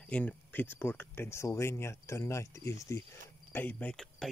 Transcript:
In Pittsburgh, Pennsylvania, tonight is the Payback.